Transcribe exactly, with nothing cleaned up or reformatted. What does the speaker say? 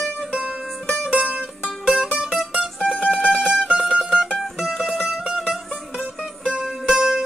(no speech)